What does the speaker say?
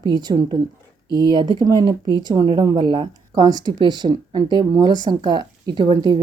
పీచు ఉంటుంది. ఈ అధికమైన పీచు ఉండడం వల్ల కాన్స్టిపేషన్ అంటే మూలశంక ఇటువంటి.